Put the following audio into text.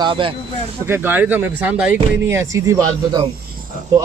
है क्योंकि गाड़ी तो हमें पसंद आई कोई नहीं है, सीधी बात बताऊँ। तो।